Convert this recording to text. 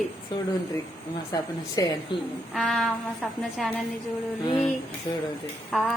చూడుండ్రి మా సప్న ఛానల్. మా సప్న ఛానల్ ని చూడుర్రి. చూడండి.